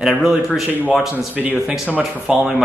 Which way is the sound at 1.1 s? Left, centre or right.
Right.